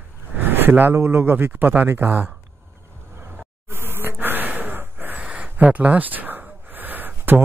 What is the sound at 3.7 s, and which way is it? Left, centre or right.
Breathing, right.